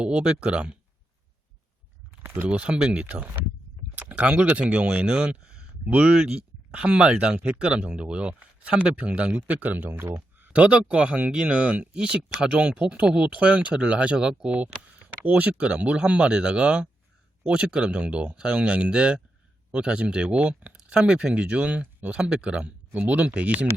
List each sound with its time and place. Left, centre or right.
0.0 s speech: centre
2.2 s speech: right
2.5 s speech: right
9.5 s speech: right
22.9 s speech: right